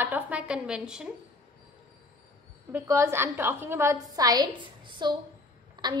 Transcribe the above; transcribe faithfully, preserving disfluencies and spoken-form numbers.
Part of my convention because I'm talking about sides, so I'm